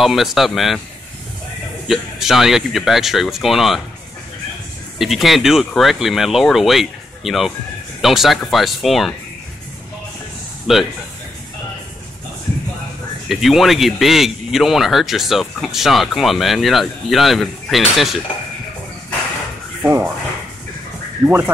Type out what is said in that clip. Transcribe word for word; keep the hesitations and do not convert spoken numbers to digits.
All messed up, man. Yeah, Sean, you gotta keep your back straight. What's going on? If you can't do it correctly, man, lower the weight. You know, don't sacrifice form. Look, if you wanna get big, you don't wanna hurt yourself. Come, Sean, come on, man. You're not, you're not even paying attention. Form. You want to talk